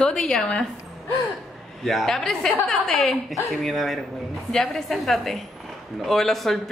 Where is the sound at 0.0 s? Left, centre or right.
Centre.